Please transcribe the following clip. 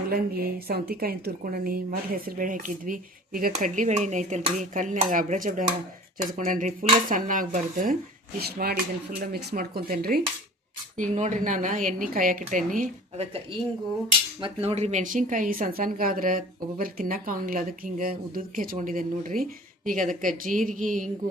ಮೂಲಂಗಿ, ಸೌತೆಕಾಯಿ ತುರ್ಕೊಂಡನಿ. ಮೊದ್ಲು ಹೆಸರು ಬೇಳೆ ಹಾಕಿದ್ವಿ, ಈಗ ಕಡ್ಲಿ ಬೇಳೆ ಏನೈತಲ್ರಿ, ಕಲ್ಲಿನಾಗ ಅಬ್ಡ ಜಬ್ಡ ಚಚ್ಕೊಂಡನ್ರಿ. ಫುಲ್ ಸಣ್ಣ ಆಗಬಾರ್ದು. ಇಷ್ಟು ಮಾಡಿ ಇದನ್ನು ಫುಲ್ಲ ಮಿಕ್ಸ್ ಮಾಡ್ಕೊತೇನೆ ರೀ. ಈಗ ನೋಡ್ರಿ, ನಾನು ಎಣ್ಣೆ ಕಾಯಕಿಟ್ಟೇನಿ. ಅದಕ್ಕೆ ಇಂಗು ಮತ್ತು ನೋಡ್ರಿ, ಮೆಣಸಿನ್ಕಾಯಿ ಸಣ್ಣ ಸಣ್ಣಗಾದ್ರೆ ಒಬ್ಬೊಬ್ಬರು ತಿನ್ನಕ್ಕೆ ಆಗಂಗಿಲ್ಲ. ಅದಕ್ಕೆ ಹಿಂಗೆ ಉದ್ದುದಕ್ಕೆ ಹೆಚ್ಕೊಂಡಿದ್ದೇನೆ ನೋಡ್ರಿ. ಈಗ ಅದಕ್ಕೆ ಜೀರಿಗೆ, ಇಂಗು.